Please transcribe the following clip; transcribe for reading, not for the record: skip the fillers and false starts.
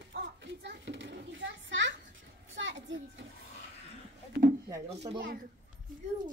اینجا سخت. یا، راست بابا.